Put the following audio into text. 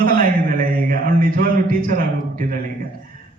ಆಗಿದ್ದಾಳೆ ಈಗ. ಅವಳು ನಿಜವಾಗ್ಲೂ ಟೀಚರ್ ಆಗೋಗ್ಬಿಟ್ಟಿದ್ದಾಳೆ ಈಗ.